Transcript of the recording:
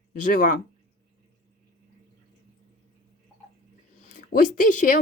Жива. Ось те, що я